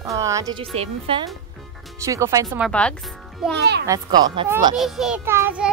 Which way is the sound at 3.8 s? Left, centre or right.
Centre.